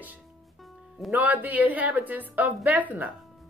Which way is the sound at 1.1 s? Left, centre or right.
Right.